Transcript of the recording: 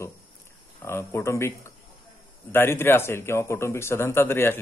कौटुंबिक दारिद्र्य असेल किंवा कौटुंबिक सधनता जरी असली.